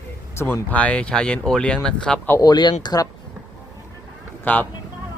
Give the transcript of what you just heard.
สมุนไพรชาเย็นโอเลี้ยงนะครับ เอาโอเลี้ยงครับ ครับ